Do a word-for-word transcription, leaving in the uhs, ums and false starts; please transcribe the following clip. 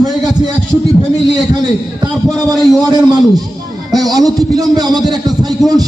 হয়ে গেছে একশোটি ফ্যামিলি এখানে, তারপর আবার এই ওয়ার্ডের মানুষ। তাই অনতি বিলম্বে আমাদের একটা সাইক্লোন।